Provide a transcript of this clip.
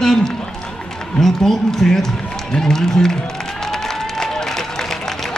Ja, Bombenzeit, ein Wahnsinn.